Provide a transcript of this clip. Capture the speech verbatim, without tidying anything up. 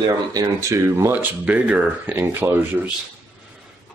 Them into much bigger enclosures.